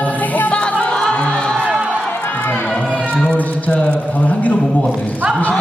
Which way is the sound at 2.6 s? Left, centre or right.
Left.